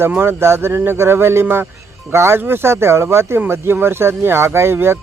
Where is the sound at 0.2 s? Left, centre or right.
Right.